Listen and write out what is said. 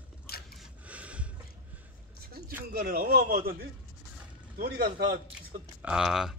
사진 찍은 거는 어마어마하던데? 논이 가서 다. 아.